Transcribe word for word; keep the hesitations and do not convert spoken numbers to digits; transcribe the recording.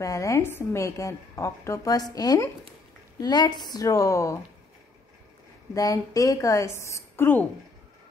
Parents, make an octopus in Let's Draw. Then take a screw.